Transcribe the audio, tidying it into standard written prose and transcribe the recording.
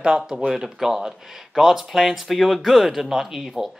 About the Word of God. God's plans for you are good and not evil.